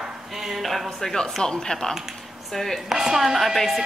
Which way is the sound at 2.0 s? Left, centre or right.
Centre.